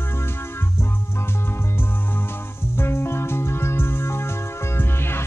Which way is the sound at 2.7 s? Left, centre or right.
Left.